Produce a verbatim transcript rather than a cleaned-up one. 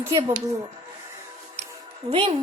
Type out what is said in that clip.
Яке бабло? Ви.